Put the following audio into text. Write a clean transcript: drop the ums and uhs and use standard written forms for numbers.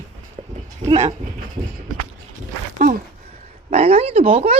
김아. 빨강이도 먹어야.